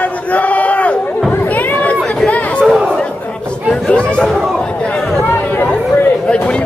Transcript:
Like when you